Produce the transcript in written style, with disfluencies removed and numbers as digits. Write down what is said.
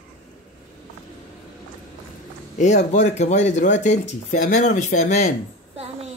إيه أخبارك يا مايلي دلوقتي؟ انت في أمان ولا مش في أمان؟ في أمان.